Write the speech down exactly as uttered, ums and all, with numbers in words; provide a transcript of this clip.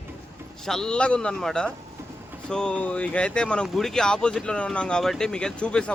చల్లగా ఉందన్నమాట. సో ఇక అయితే మనం గుడికి ఆపోజిట్లోనే ఉన్నాం కాబట్టి మీకైతే చూపిస్తాం.